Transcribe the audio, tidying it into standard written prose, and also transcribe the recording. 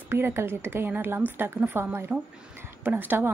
ஸ்பீடாக கலரிட்டுருக்கேன், ஏன்னா லம்ஸ் டக்குன்னு ஃபார்ம் ஆயிரும். இப்போ நான் ஸ்டவ்